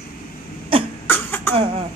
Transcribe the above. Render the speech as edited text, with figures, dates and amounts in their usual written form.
เออเออ